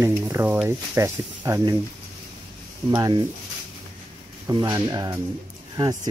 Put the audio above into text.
180 ประมาณ 50